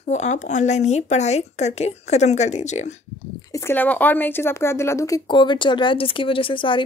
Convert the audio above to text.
वो आप ऑनलाइन ही पढ़ाई करके ख़त्म कर दीजिए। इसके अलावा और मैं एक चीज़ आपको याद दिला दूँ कि कोविड चल रहा है, जिसकी वजह से सारी